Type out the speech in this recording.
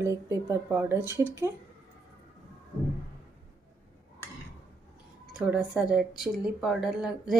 Black pepper powder छिड़के, थोड़ा सा red chilli powder.